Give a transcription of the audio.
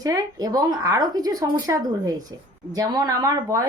এবং আরও কিছু সমস্যা দূর হয়েছে, যেমন আমার বয়স।